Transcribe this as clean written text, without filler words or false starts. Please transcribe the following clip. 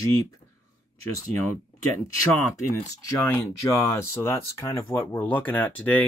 Jeep just, you know, getting chomped in its giant jaws. So that's kind of what we're looking at today.